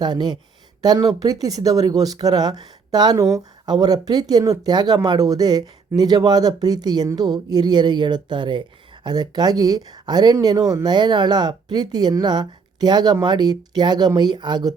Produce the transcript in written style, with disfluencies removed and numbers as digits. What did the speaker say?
ತಾನೆ. ತನ್ನು ಪ್ರೀತಿಸಿದವರಿಗೋಸ್ಕರ ತಾನು ಅವರ ಪ್ರೀತಿಯನ್ನು ತ್ಯಾಗ ಮಾಡುವುದೇ ನಿಜವಾದ ಪ್ರೀತಿ ಎಂದು ಹಿರಿಯರು ಹೇಳುತ್ತಾರೆ. ಅದಕ್ಕಾಗಿ ಅರಣ್ಯನು ನಯನಾಳ ಪ್ರೀತಿಯನ್ನು ತ್ಯಾಗ ಮಾಡಿ ತ್ಯಾಗಮಯಿ ಆಗುತ್ತಾನೆ.